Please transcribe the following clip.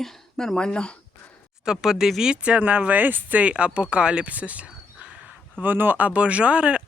Нормально. То подивіться на весь цей апокаліпсис. Воно або жаре,